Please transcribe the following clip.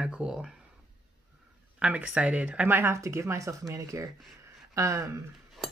Of cool. I'm excited. I might have to give myself a manicure.